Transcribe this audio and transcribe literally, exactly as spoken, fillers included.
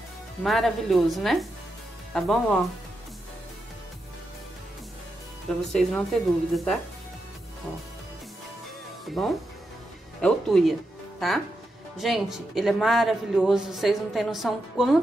Maravilhoso, né? Tá bom, ó? Pra vocês não ter dúvida, tá? Ó. Tá bom? É o Tuya, tá? Gente, ele é maravilhoso, vocês não têm noção quanto